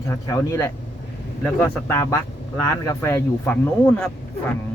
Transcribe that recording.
แถวๆนี้แหละ แล้วก็สตาร์บัคร้านกาแฟอยู่ฝั่งนู้นครับ ฝั่ง